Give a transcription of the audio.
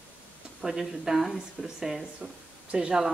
Pode ajudar nesse processo, seja lá.